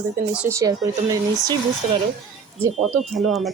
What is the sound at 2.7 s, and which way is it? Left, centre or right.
Speech, centre.